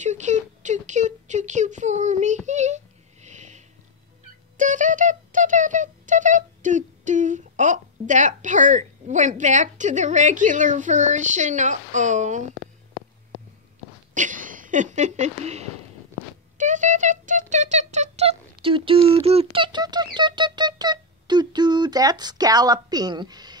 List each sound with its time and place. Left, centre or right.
0.0 s a sound: right
14.1 s speech: right
16.5 s music: right